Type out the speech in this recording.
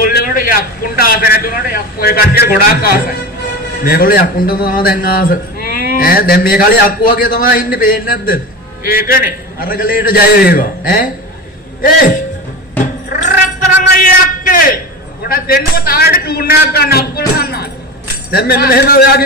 වලට යක්කුන්ට ආස නැති වුණාට යක්කු ඔය කට්ටිය ගොඩාක් ආසයි. මේගොල්ලෝ යක්කුන්ට තමයි දැන් ආස. ඈ දැන් මේ කාලේ යක්කු වගේ තමයි ඉන්නේ, පේන්නේ නැද්ද? ඒකනේ. අරගලයට ජය වේවා. ඈ ඒ රත්තරන් අයියා අක්කේ ගොඩක් දෙන්නකෝ තාලෙට චූර්ණයක් ගන්න අක්කොල ගන්නවා. දැන් මෙන්න මෙහෙම ඔයාගේ.